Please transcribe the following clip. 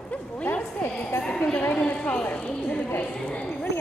That was good. You've got the finger right in the collar. Really good.